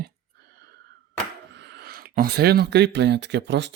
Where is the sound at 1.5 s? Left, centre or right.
Right.